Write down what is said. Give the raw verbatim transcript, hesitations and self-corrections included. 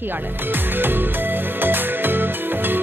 செய்தியாளர்.